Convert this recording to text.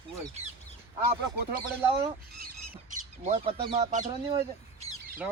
આ આપણો કોથળો પડે લાવો, મોય પત્તરમાં પાથરો નહીં હોય.